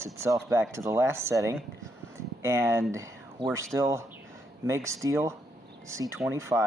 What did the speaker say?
Itself back to the last setting, and we're still MIG steel C25.